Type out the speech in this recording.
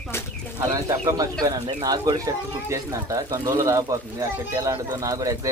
అలానే చెప్పడం మర్చిపోయానండి, నాకు కూడా షర్ట్ బుక్ చేసిందంట, కొన్ని రోజులు రాబోతుంది. ఆ షర్ట్ ఎలా ఉంటుందో నాకు కూడా.